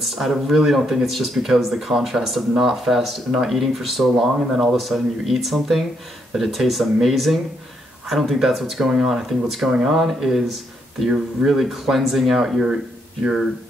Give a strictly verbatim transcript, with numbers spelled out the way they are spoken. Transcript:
I really don't think it's just because the contrast of not fast, not eating for so long, and then all of a sudden you eat something that it tastes amazing. I don't think that's what's going on. I think what's going on is that you're really cleansing out your your